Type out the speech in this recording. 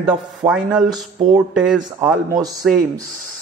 The final sport is almost same.